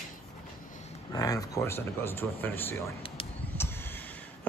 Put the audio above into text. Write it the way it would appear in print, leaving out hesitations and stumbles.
And of course, then it goes into a finished ceiling.